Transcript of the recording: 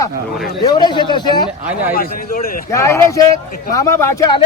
देवरे शेत असे. आणि आयरे. ते आयरे शेत मामा भाचे आले.